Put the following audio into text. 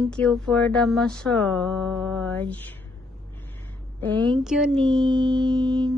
Thank you for the massage. Thank you, Ning.